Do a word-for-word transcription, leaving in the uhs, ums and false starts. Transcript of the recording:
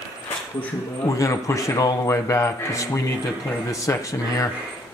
Push it back. We're gonna push it all the way back because we need to clear this section here.